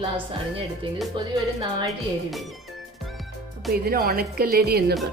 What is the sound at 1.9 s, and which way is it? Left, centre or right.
Speech, centre.